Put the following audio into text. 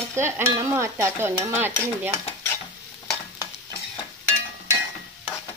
നമുക്ക് എണ്ണ മാറ്റാട്ടോ, ഞാൻ മാറ്റുന്നില്ല.